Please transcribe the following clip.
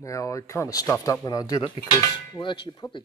Now I kind of stuffed up when I did it because, well, actually probably